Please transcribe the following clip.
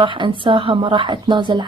راح أنساها، ما راح أتنازل.